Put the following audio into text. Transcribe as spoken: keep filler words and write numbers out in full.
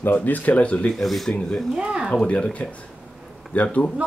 Now this cat likes to lick everything, is it? Yeah. How about the other cats? There are two?